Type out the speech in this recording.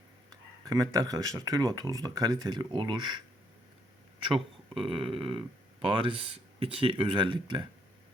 Kıymetli arkadaşlar, tül vatozda kaliteli oluş çok bariz iki özellikle.